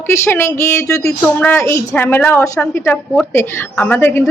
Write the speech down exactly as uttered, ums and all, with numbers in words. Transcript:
লোকেশনে গিয়ে যদি তোমরা এই ঝামেলা অশান্তিটা করতে, আমাদের কিন্তু।